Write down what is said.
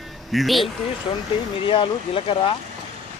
ఇది మెంతి, శొంఠి, మిరియాలు, జీలకర్ర.